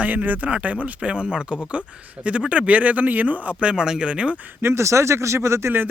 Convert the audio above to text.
ಏನು ಹೇಳ್ತಾರೆ ಆ ಟೈಮಲ್ಲಿ ಸ್ಪ್ರೇ ಒಂದು ಮಾಡ್ಕೋಬೇಕು. ಇದು ಬಿಟ್ಟರೆ ಬೇರೆ ಅದನ್ನು ಏನು ಅಪ್ಲೈ ಮಾಡೋಂಗಿಲ್ಲ ನೀವು. ನಿಮ್ಮದು ಸಹಜ ಕೃಷಿ ಪದ್ಧತಿಯಲ್ಲಿ.